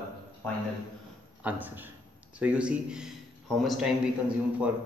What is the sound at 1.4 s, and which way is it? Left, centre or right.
A man's voice, centre.